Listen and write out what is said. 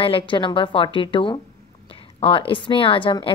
Lecture number 42 और इसमें आज हम।